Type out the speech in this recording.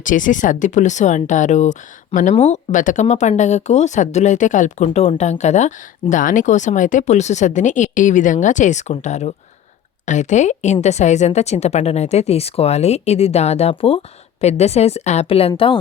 వచ్చేసి సద్ది పులుసు అంటారు. మనము బతుకమ్మ పండగకు సద్దులైతే కలుపుకుంటూ ఉంటాం కదా, దానికోసం అయితే పులుసు సద్దిని ఈ విధంగా చేసుకుంటారు. అయితే ఇంత సైజ్ అంతా చింతపండునైతే తీసుకోవాలి. ఇది దాదాపు పెద్ద సైజ్ యాపిల్ అంతా.